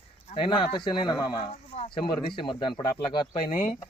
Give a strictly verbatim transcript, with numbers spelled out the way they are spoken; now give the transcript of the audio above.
नाही ना, तसे नाही ना मामा, शंभर दीडशे मतदान पण आपल्या गावात पाहिजे नाही.